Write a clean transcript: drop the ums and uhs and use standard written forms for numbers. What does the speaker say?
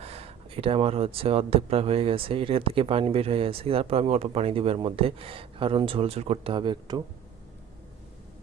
এটা আমার হচ্ছে অর্ধেক প্রায় হয়ে গেছে, এটা থেকে পানি বের হয়ে গেছে। তারপর আমি অল্প পানি দিব এর মধ্যে, কারণ ঝোল ঝোল করতে হবে একটু।